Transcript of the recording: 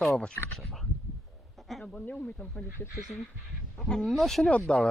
Chować ich trzeba. No bo on nie umie tam chodzić jeszcze z nim. No się nie oddala.